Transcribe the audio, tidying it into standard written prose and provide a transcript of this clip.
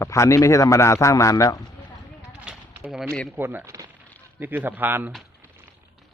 สะพานนี้ไม่ใช่ธรรมดาสร้างนานแล้ว ทำไมไม่เห็นคนอ่ะ นี่คือสะพาน